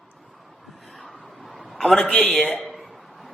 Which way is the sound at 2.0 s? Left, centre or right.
Centre.